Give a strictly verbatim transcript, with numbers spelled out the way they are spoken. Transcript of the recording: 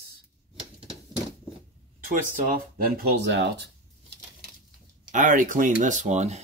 Twists off, then pulls out. I already cleaned this one.